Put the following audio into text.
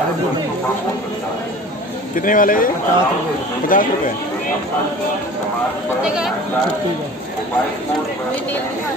कितने वाले ये? 50 रुपये।